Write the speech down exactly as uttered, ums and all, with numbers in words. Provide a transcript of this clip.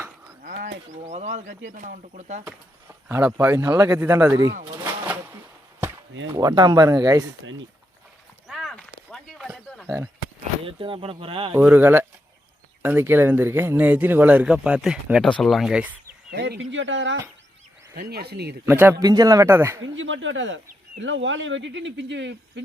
ஆ, இப்போ உதவாத கத்தி எடுத்து நான் உன்கிட்ட கொடுத்தா. அட பாவி, நல்ல கத்தி தான்டா அது. உதவாத கத்தி. ஓட்டான் பாருங்க கைஸ். தண்ணி எடுத்து என்ன பண்ண போறா? ஒரு களை வந்து கீழே விழுந்திருக்கு. இன்னும் எத்தனை கொலை இருக்கா பார்த்து வெட்ட சொல்லலாம் கைஸ். ஏய், பிஞ்சு வெட்டாதடா. தண்ணி அடிச்சு நிக்குது. மச்சான், பிஞ்செல்லாம் வெட்டாத. பிஞ்சு மட்டும் வெட்டாத. இல்லை ஓலையை வெட்டிட்டு நீ பிஞ்சு.